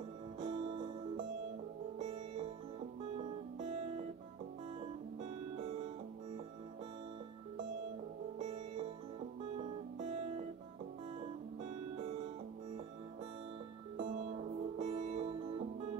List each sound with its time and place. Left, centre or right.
0.5 s music: centre
2.0 s music: right
4.7 s music: right
13.9 s music: right